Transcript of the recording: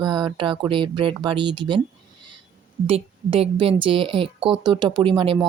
করে ব্রেড বাড়িয়ে দিবেন। দেখবেন যে কতটা পরিমাণে।